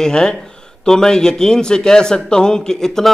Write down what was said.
हैं, तो मैं यकीन से कह सकता हूं कि इतना।